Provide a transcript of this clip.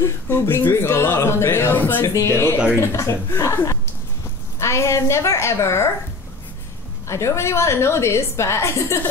Who brings girls on the real first date? Devil curry. I have never ever. I don't really want to know this, but.